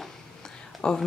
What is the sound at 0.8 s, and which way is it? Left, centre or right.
Speech, centre.